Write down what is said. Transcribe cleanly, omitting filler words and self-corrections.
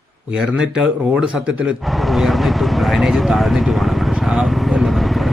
ഉയർന്നിട്ട് road സത്യത്തിൽ ഉയർന്നിട്ടും drainage താഴ്ന്നിട്ടുമാണ്. പക്ഷെ അതൊന്നുമല്ല നമുക്ക്.